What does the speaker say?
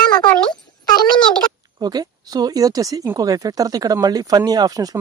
Okay, so ఇది వచ్చేసి ఇంకొక ఎఫెక్ట్. తర్వాత ఇక్కడ మళ్ళీ ఫన్నీ ఆప్షన్స్లో.